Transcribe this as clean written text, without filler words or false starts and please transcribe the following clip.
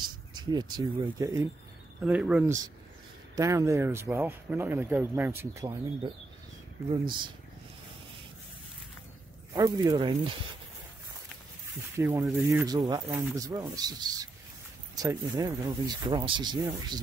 Here to get in, and then it runs down there as well. We're not going to go mountain climbing, but it runs over the other end if you wanted to use all that land as well. Let's just take you there. We've got all these grasses here, which is